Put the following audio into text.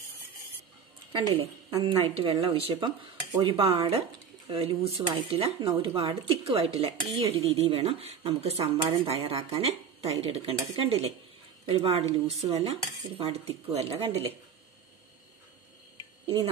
കണ്ടില്ലേ, നന്നായിട്ട് വെള്ളം ഒഴിച്ചപ്പം ഒരുപാട് ലൂസുമായിട്ടില്ല, എന്നാൽ ഒരുപാട് തിക്കുമായിട്ടില്ല. ഈ ഒരു രീതി വേണം നമുക്ക് സംഭാരം തയ്യാറാക്കാൻ തൈരെടുക്കേണ്ടത്. കണ്ടില്ലേ, ഒരുപാട് ലൂസുമല്ല ഒരുപാട് തിക്കുമല്ല. കണ്ടില്ലേ. ഇനി